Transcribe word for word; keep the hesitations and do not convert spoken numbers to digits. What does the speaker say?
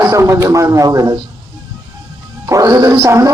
संबंध आहे माझं नाव घेण्याचं? कोणाचं तरी सांगणं.